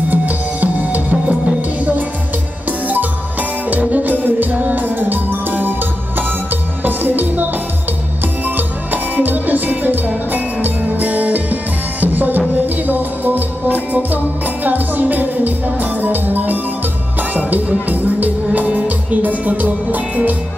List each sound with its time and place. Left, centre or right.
0.1 s music: right
3.9 s music: right
8.5 s music: right